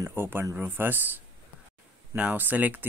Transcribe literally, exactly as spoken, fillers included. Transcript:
Open Rufus. Now select the